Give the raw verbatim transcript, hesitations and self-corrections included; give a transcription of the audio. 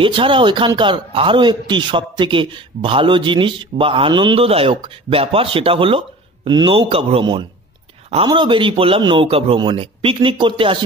এছাড়াও এখানকার আরও একটি সবথেকে ভালো জিনিস বা আনন্দদায়ক ব্যাপার, সেটা হলো নৌকা ভ্রমণ। আমরাও বেরিয়ে পড়লাম নৌকা ভ্রমণে, পিকনিক করতে আসি।